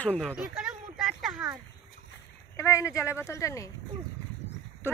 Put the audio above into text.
সুন্দর হতো। এখানে মোটা একটা হাড়। এবার এনে জলের বোতলটা নে।